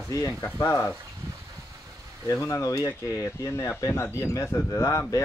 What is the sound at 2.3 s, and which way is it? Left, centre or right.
Speech, left.